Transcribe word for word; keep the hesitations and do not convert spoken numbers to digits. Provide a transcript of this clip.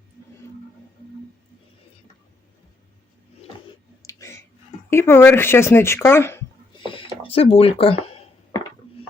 І поверх часничка цибулька.